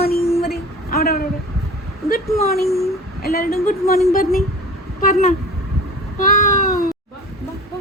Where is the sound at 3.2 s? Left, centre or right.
Left.